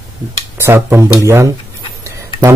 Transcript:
saat pembelian.